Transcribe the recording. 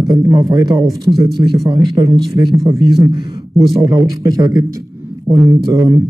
Dann immer weiter auf zusätzliche Veranstaltungsflächen verwiesen, wo es auch Lautsprecher gibt. Und